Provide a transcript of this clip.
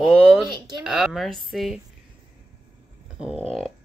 Old Give me mercy. Oh.